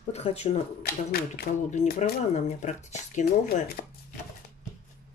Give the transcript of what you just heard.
Вот хочу, давно эту колоду не брала, она у меня практически новая.